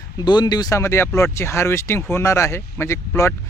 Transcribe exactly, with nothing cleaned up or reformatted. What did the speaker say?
दोन दिवसामध्ये या प्लॉटची हार्वेस्टिंग होणार आहे, म्हणजे प्लॉट.